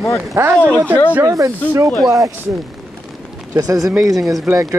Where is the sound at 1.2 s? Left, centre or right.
Right.